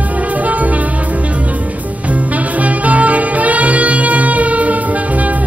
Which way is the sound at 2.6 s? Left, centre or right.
Right.